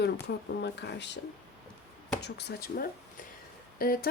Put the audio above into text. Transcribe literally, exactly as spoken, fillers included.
Korkmama karşın. Çok saçma. E,